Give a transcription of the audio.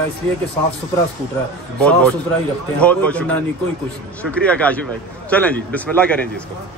इसलिए कि साफ सुथरा स्कूटर है, साफ सुथरा ही रखते हैं, बहुत बहुत गंदा नहीं, कोई कुछ नहीं। शुक्रिया काशिफ भाई। चलें जी, बिस्मिल्लाह करें जी इसको।